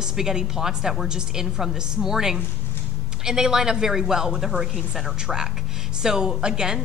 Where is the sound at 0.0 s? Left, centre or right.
Centre.